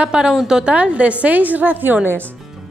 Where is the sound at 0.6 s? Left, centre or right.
Right.